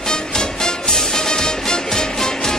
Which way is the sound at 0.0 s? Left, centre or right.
Centre.